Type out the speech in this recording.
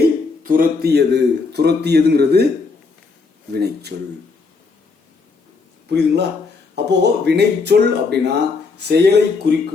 துரத்தியது. துரத்தியதுங்கிறது வினைச்சொல். புரியுதுங்களா? அப்போ வினைச்சொல் அப்படின்னா செயலை குறிக்கும்.